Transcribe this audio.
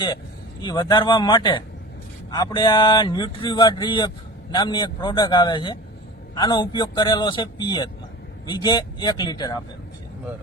છે એ વધારવા માટે આપણે આ ન્યુટ્રીવાટ રીએફ નામની એક પ્રોડક્ટ આવે છે, આનો ઉપયોગ કરેલો છે પિયતમાં, વીઘે 1 લીટર આપેલું છે.